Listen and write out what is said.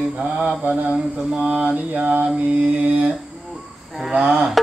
Sikkhāpadaṃ samādiyāmi. Surā.